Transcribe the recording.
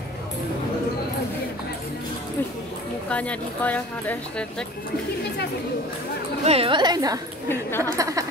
Mukanya Diva yang sangat estetik. Weh, mana?